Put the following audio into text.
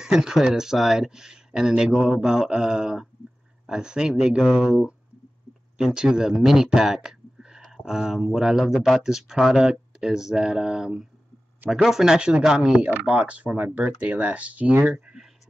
And put it aside. And then they go about, I think they go into the mini pack. What I loved about this product is that my girlfriend actually got me a box for my birthday last year.